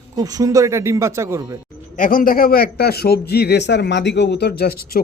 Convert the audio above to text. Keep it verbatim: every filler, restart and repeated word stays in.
খুব সুন্দর এটা ডিম বাচ্চা করবে। এখন দেখাবো একটা সবজি রেসার মাদি কবুতর, জাস্ট চোখ।